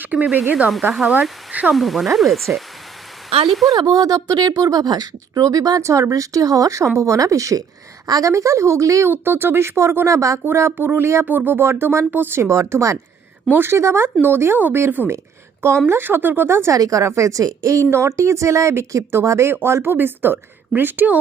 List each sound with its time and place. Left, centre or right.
0.0 s speech: right
0.7 s speech: centre
3.8 s speech: right
5.8 s speech: right
8.0 s a woman's voice: right
8.3 s speech: right
9.0 s speech: right
10.4 s a woman's voice: right
13.5 s a woman's voice: right
16.7 s speech: right
19.6 s a woman's voice: right